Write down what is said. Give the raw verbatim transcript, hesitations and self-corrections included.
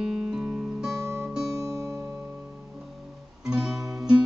(no speech)